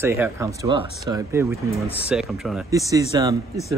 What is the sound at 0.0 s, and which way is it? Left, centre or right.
Speech, centre.